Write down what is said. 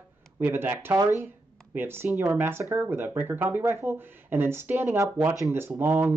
We have a Daktari. We have Senior Massacre with a Breaker Combi Rifle. And then standing up, watching this long